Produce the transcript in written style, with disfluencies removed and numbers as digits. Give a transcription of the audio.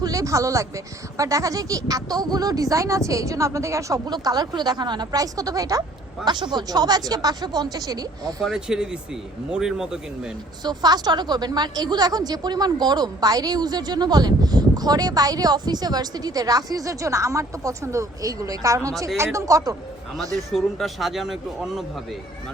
খুললেই ভালো লাগবে, বাট দেখা যায় কি এতগুলো ডিজাইন আছে, এই জন্য আপনাদেরকে আর সবগুলো কালার খুলে দেখানো হয় না। প্রাইস কত ভাই এটা? 550। সব আজকে 550-এরই। অফারে ছেড়ে দিছি, মুড়ির মতো কিনবেন। So first order করবেন, মানে এগুলো এখন যে পরিমাণ গরম, বাইরে ইউজের জন্য বলেন, ঘরে বাইরে অফিসে ভার্সিটিতে রাফ ইউজের জন্য আমার তো পছন্দ এইগুলোই, কারণ হচ্ছে একদম কটন। আমাদের শোরুমটা সাজানো একটু অন্যভাবে।